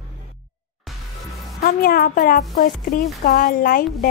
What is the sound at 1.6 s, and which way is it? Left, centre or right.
A woman's voice, left.